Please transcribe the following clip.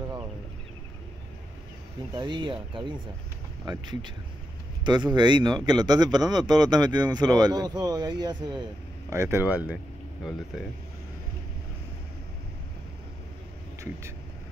Pintadilla, cabinza. Ah, chucha. Todo eso es de ahí, ¿no? Que lo estás separando, todo lo estás metiendo en un solo balde. Todo solo de ahí ya se ve. Ahí está el balde. El balde está ahí. Chucha.